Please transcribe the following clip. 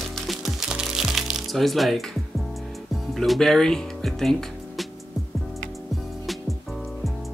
So it's like blueberry, I think.